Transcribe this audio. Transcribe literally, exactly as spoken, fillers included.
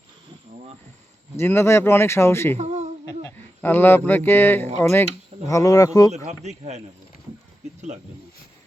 জিন্দা ভাই, আপনি অনেক সাহসী, আল্লাহ আপনাকে অনেক ভালো রাখুক। ভাব দিয়ে খায় না, কিচ্ছু লাগবে না।